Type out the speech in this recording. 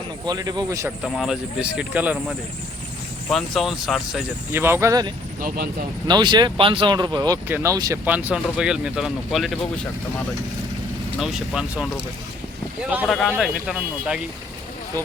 Quality बघू शकता मालाची, बिस्किट कलरमध्ये, 55-60 साईज आहेत. हे भाव का झाले? 955. 955 रुपये. ओके, 955 रुपये गेले मित्रांनो. क्वालिटी बघू शकता मालाची, 955 रुपये. चोपडा कांदा आहे मित्रांनो, डागी.